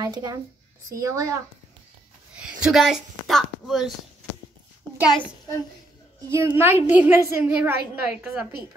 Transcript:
Again. See you later. So guys, that was... Guys, you might be missing me right now because I peeped.